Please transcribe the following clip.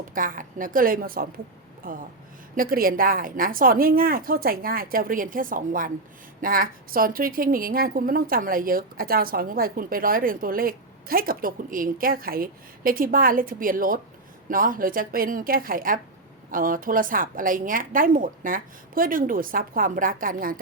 บการณ์นะก็เลยมาสอนผู้ นักเรียนได้นะสอนง่ายๆ เข้าใจง่ายจะเรียนแค่ 2 วันนะคะสอนทริคเทคนิคง่ายๆคุณไม่ต้องจำอะไรเยอะอาจารย์สอนคุณไปคุณไปร้อยเรียงตัวเลขให้กับตัวคุณเอง แก้ไขเลขที่บ้านเลขทะเบียนรถเนาะหรือจะเป็นแก้ไขแอป โทรศัพท์อะไรเงี้ยได้หมดนะเพื่อดึงดูดทรัพย์ความรักการงาน